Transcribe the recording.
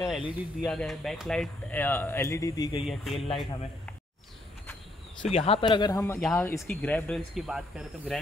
LED दिया गया है, back light LED दी गई है, टेल लाइट हमें। सो यहाँ पर अगर हम यहाँ इसकी ग्रैब रेल्स की बात करें तो ग्रैब